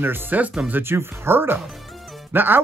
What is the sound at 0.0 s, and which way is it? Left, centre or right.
Speech, right.